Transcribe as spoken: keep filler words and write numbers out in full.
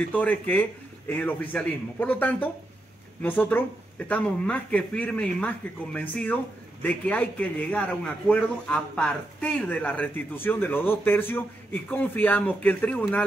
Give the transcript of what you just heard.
Que en el oficialismo. Por lo tanto, nosotros estamos más que firmes y más que convencidos de que hay que llegar a un acuerdo a partir de la restitución de los dos tercios y confiamos que el tribunal